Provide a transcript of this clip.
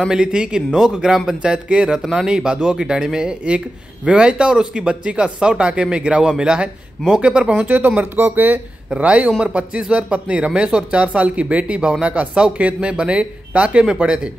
मिली थी कि नोक ग्राम पंचायत के रतनानी भादुआ की डाणी में एक विवाहिता और उसकी बच्ची का शव टांके में गिरा हुआ मिला है। मौके पर पहुंचे तो मृतकों के राई उम्र 25 वर्ष, पत्नी रमेश और 4 साल की बेटी भावना का शव खेत में बने टांके में पड़े थे।